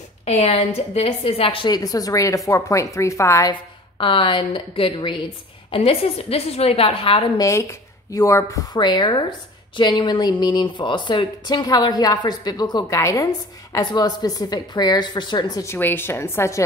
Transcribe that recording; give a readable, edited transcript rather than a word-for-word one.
And this is actually, this was rated a 4.35 on Goodreads. And this is really about how to make your prayers genuinely meaningful. So Tim Keller, he offers biblical guidance as well as specific prayers for certain situations, such